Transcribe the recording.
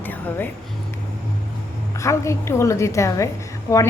হবে, হালকা একটু হলুদ দিতে হবে। অনেক।